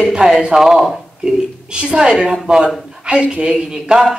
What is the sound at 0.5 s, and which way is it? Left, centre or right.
Speech, centre.